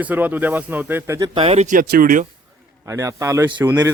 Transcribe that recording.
सुरुवात उद्यापासून होते, त्याची तयारीची आजची व्हिडिओ. आणि आता आलोय शिवनेरी.